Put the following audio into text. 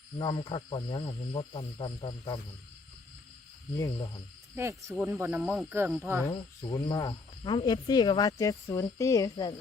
นำคักปานหยังหั่นเห็นบ่ต่ำต่ำต่ำต่ำหั่นเงี้ยงแล้วหั่น เลขศูนย์บนน้ำมงเกิงพ่อ เออศูนย์มา เอา FC ก็ว่า70ตี้ซั่น